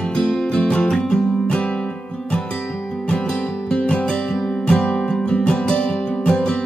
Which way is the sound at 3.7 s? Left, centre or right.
Left.